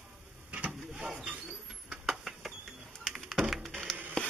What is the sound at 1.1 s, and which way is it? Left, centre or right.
Speech, right.